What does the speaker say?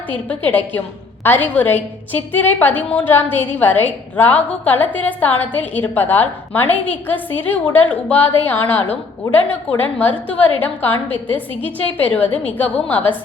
தீர்ப்பு கிடைக்கும். அறிவுரை: சித்திரை 13ஆம் தேதி வரை ராகு களத்திரஸ்தானத்தில் இருப்பதால் மனைவிக்கு சிறு உடல் உபாதை ஆனாலும் உடனுக்குடன் மருத்துவரிடம் காண்பித்து சிகிச்சை பெறுவது மிகவும் அவசியம்.